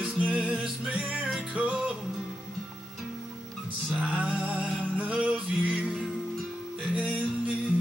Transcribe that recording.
Christmas miracle inside of you and me.